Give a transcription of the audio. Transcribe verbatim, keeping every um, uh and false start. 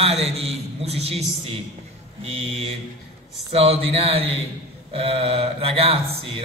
Di musicisti, di straordinari eh, ragazzi.